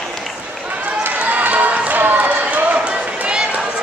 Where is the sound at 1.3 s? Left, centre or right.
Right.